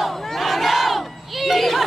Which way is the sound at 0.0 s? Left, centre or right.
Centre.